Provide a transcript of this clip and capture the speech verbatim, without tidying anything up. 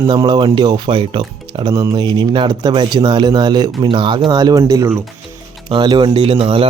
നമ്മളെ വണ്ടി ഓഫായിട്ടോ അവിടെ നിന്ന്. ഇനി പിന്നെ അടുത്ത ബാച്ച് നാല് നാല്, പിന്നെ ആകെ നാല് വണ്ടിയിലുള്ളൂ. നാല് വണ്ടിയിൽ നാല്.